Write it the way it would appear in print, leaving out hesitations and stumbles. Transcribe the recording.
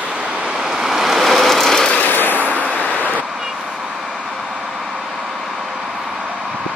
(no speech)